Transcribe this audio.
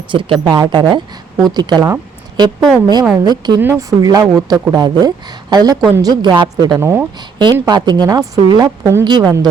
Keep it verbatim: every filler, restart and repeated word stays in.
வச்சுருக்க பேட்டரை ஊற்றிக்கலாம். எப்போவுமே வந்து கிண்ணம் ஃபுல்லாக ஊற்றக்கூடாது, அதில் கொஞ்சம் கேப் விடணும். ஏன்னு பார்த்தீங்கன்னா ஃபுல்லாக பொங்கி வந்துடும்.